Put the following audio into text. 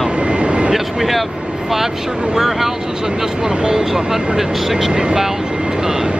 Yes, we have 5 sugar warehouses, and this one holds 160,000 tons.